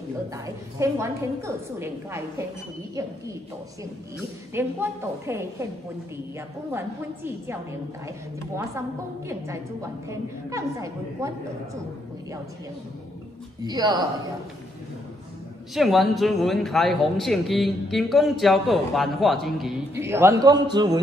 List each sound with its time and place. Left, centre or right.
0.7 s a woman's voice: centre
4.6 s a woman's voice: centre
10.0 s a woman's voice: centre
13.7 s a woman's voice: centre
15.7 s a woman's voice: centre